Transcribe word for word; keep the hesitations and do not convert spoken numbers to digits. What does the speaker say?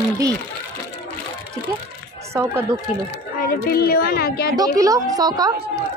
ठीक है, सौ का दो किलो। अरे फिर लो ना क्या? दो किलो सौ का।